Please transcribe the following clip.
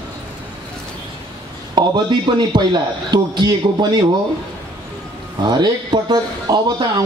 अवधि पनि पहिला तोकिएको पनि हो। हरेक पटक अब त।